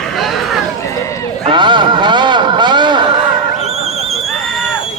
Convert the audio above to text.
ఆహా.